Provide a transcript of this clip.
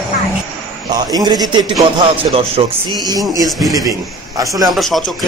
ইংরেজিতে একটি কথা আছে দর্শক, seeing is believing. আসলে আমরা স্বচক্ষে।